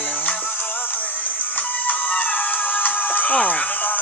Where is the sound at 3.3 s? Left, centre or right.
Left.